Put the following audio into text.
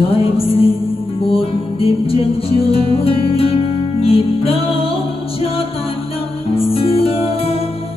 Cho em xin một đêm trăng trôi, nhìn đông cho tàn năm xưa.